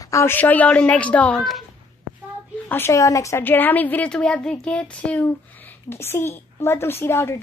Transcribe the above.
I'll show y'all the next dog. I'll show y'all next dog. Jada, how many videos do we have to get to see? Let them see the other.